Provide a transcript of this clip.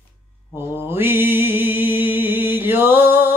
Ο ήλιος.